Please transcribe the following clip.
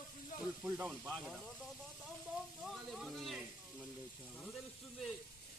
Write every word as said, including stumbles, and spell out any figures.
Full full down బాగా మళ్ళీ తెలుస్తుంది.